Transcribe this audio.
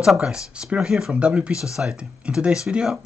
What's up guys, Spiro here from WP Society. In today's video,